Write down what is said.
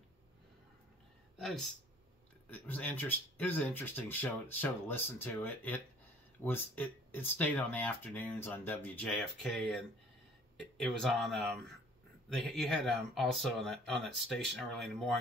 It was an interesting show to listen to. It stayed on the afternoons on WJFK, and it was on. You had also on that station early in the morning.